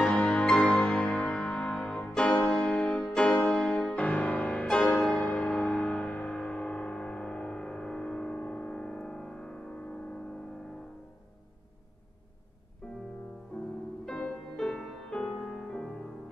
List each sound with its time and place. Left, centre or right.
0.0 s music: centre
12.8 s music: centre
14.0 s music: centre